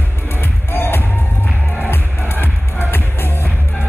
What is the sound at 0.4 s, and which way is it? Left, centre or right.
Music, left.